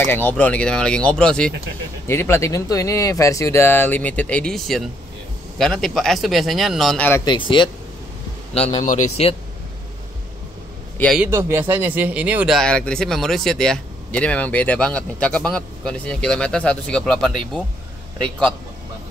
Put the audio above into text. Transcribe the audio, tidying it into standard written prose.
Kayak ngobrol nih, kita memang lagi ngobrol sih. Jadi Platinum tuh ini versi udah limited edition. Karena tipe S tuh biasanya non electric seat, non memory seat. Ya itu biasanya sih. Ini udah electric seat, memory seat ya. Jadi memang beda banget nih. Cakep banget kondisinya, kilometer 138.000 record.